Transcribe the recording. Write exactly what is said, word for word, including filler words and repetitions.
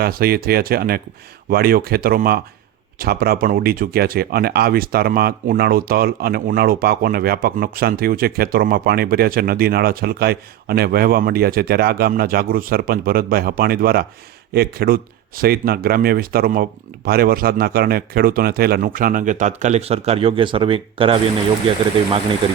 ધરાશયી થયા છે અને વાડીઓ, ખેતરોમાં છાપરા પણ ઉડી ચૂક્યા છે અને આ વિસ્તારમાં ઉનાળુ તલ અને ઉનાળુ પાકોને વ્યાપક નુકસાન થયું છે. ખેતરોમાં પાણી ભર્યા છે, નદી નાળા છલકાઈ અને વહેવા માંડ્યા છે. ત્યારે આ ગામના જાગૃત સરપંચ ભરતભાઈ હપાણી દ્વારા એક ખેડૂત સહિતના ગ્રામ્ય વિસ્તારોમાં ભારે વરસાદના કારણે ખેડૂતોને થયેલા નુકસાન અંગે તાત્કાલિક સરકાર યોગ્ય સર્વે કરાવી અને યોગ્ય કરે તેવી માગણી કરી.